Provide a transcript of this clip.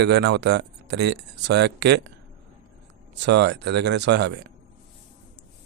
নামতা, তাহলে 6 একে 6, তাহলে এখানে 6 হবে।